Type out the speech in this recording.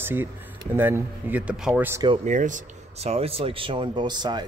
Seat, and then you get the Powerscope mirrors. So I always like showing both sides.